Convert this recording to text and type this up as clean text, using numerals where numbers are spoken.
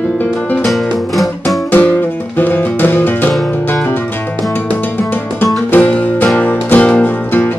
(no speech)